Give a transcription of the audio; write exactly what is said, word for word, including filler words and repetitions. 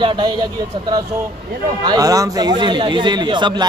ढाई हजार की सत्रह सौ। आराम से, इजीली इजीली सब।